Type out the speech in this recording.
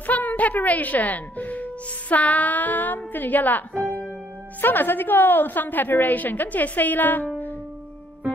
Thumb preparation，三跟住一啦，收埋手指公，thumb preparation，跟住係四啦。